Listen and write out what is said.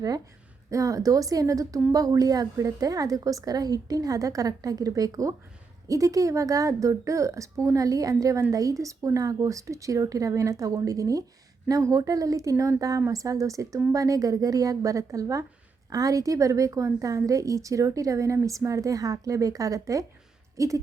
ದೋಸೆ ಅನ್ನೋದು ತುಂಬ ಹುಳಿ ಆಗಿಬಿಡುತ್ತೆ. ಅದಕ್ಕೋಸ್ಕರ ಹಿಟ್ಟಿನ ಹದ ಕರೆಕ್ಟಾಗಿರಬೇಕು. ಇದಕ್ಕೆ ಇವಾಗ ದೊಡ್ಡ ಸ್ಪೂನಲ್ಲಿ ಅಂದರೆ ಒಂದು 5 ಸ್ಪೂನ್ ಆಗುವಷ್ಟು ಚಿರೋಟಿ ರವೆನ ತೊಗೊಂಡಿದ್ದೀನಿ. ನಾವು ಹೋಟೆಲಲ್ಲಿ ತಿನ್ನೋಂತಹ ಮಸಾಲೆ ದೋಸೆ ತುಂಬಾ ಗರ್ಗರಿಯಾಗಿ ಬರುತ್ತಲ್ವ, ಆ ರೀತಿ ಬರಬೇಕು ಅಂತ ಅಂದರೆ ಈ ಚಿರೋಟಿ ರವೆನ ಮಿಸ್ ಮಾಡದೆ ಹಾಕಲೇಬೇಕಾಗತ್ತೆ. ಇದಕ್ಕೆ.